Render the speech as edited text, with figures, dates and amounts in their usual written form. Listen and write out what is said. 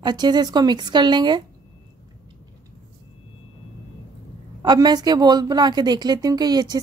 अच्छे से इसको मिक्स कर लेंगे। अब मैं इसके बॉल बना के देख लेती हूँ कि ये अच्छे।